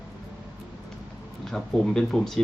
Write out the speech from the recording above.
นะครับ ปุ่มเป็นปุ่มสี